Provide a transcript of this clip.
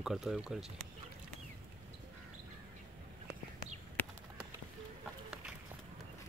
કરતો એવું કરજે.